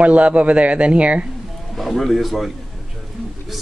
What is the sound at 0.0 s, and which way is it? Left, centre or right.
Speech, right.